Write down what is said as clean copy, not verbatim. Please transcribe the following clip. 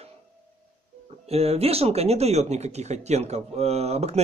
Вешенка не дает никаких оттенков.